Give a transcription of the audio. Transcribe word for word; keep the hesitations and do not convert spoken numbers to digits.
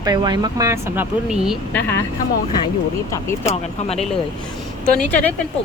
ไปไวมากๆสำหรับรุ่นนี้นะคะ ถ้ามองหาอยู่รีบจับรีบจองกันเข้ามาได้เลย ตัวนี้จะได้เป็นปุ่ม